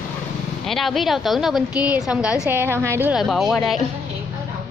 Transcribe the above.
Mẹ đâu biết đâu, tưởng đâu bên kia, xong gửi xe xong hai đứa lại bộ qua đây.